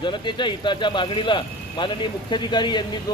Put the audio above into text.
जनतेच्या हिताच्या मागणीला माननीय मुख्याधिकारी यांनी जो